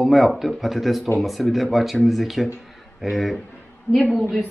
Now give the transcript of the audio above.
Dolma yaptı. Patates dolması. Bir de bahçemizdeki Ne bulduysa.